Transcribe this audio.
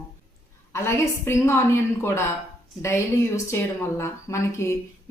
అలాగే spring onion కూడా daily use చేయడం వల్ల మనకి